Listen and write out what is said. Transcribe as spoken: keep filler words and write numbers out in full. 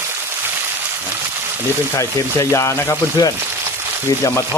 อันนี้เป็นไข่เค็มชายานะครับเพื่อนๆที่จะมาทอด